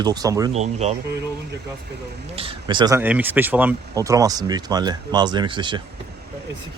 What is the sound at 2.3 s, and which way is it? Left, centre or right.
Speech, centre.